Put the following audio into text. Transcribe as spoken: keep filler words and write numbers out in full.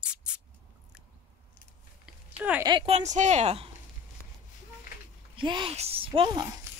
Right, Equan's here. Yes, what?